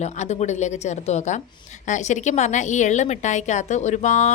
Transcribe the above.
അതും കൂടി ഇതിലേക്ക് ചേർത്ത് വെക്കാം. ശരിക്കും പറഞ്ഞാൽ ഈ എള്ള് മിഠായിക്കകത്ത് ഒരുപാട്